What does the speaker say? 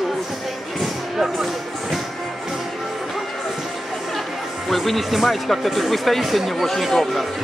Ой, вы не снимаете как-то тут, вы стоите не очень удобно.